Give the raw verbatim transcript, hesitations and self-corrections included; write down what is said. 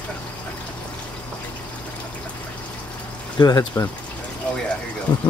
Do a head spin. Oh yeah, here you go.